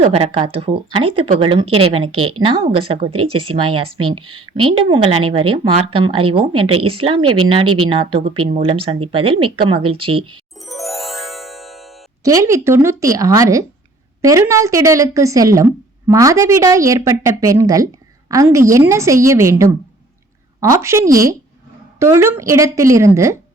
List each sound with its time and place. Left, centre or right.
0.0 s speech: right
7.2 s speech: right
7.5 s speech: right
10.7 s music: centre
12.2 s a woman's voice: centre